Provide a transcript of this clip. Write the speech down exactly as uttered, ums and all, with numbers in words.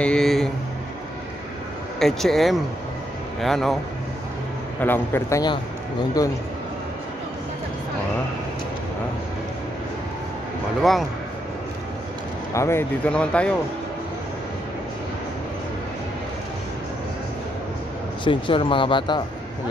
H M. Ayan o. Oh. Walang perta niya. Hanggang dun. Ah, ah. Maluwang. Kami, dito naman tayo. Sensor mga bata.